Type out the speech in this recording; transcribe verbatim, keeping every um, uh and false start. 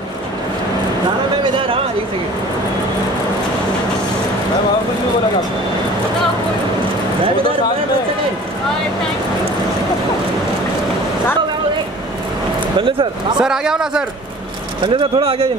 सारा मैम इधर, हाँ एक सेकंड। मैम आप कुछ भी बोला था। मैम इधर, ma'am one second. Sanjay sir, sir आ गया ना सर। संजय सर थोड़ा आगे।